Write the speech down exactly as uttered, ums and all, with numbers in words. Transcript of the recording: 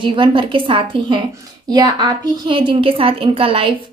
जीवन भर के साथी हैं या आप ही हैं जिनके साथ इनका लाइफ।